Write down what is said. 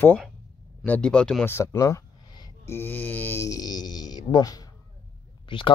Fò nan depatman Sant lan. E bon, jiska.